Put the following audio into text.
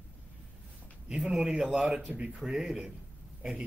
Even when he allowed it to be created, and he